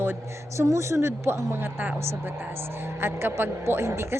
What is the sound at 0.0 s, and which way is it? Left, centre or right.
A woman's voice, right.